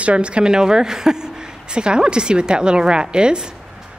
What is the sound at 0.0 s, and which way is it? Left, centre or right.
A woman's voice, right.